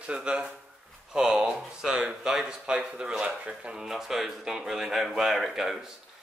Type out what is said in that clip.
To the hall, so they just pay for the electric, and I suppose they don't really know where it goes.